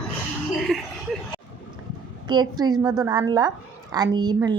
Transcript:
Cake फ्रीजमधून आणला आणि म्हणलं.